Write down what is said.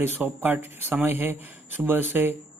Shop का समय है सुबह से।